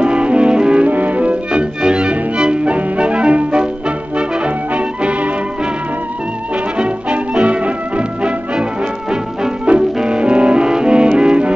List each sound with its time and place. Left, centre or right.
0.0 s music: right
0.8 s music: right
4.2 s brass instrument: right
6.5 s music: right
9.1 s brass instrument: centre